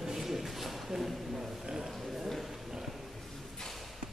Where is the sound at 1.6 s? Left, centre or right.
Right.